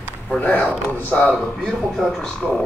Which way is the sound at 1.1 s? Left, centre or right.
Centre.